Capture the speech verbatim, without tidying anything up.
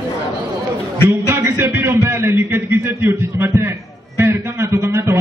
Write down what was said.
Dong' ka gisebiro mbele nikech gisetiyo tich matek, ber ka ng'ato ka ng'ato.